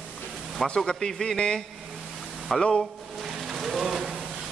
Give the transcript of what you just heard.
Masuk ke TV nih. Halo.